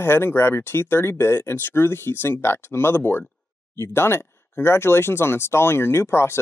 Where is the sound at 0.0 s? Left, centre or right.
Left.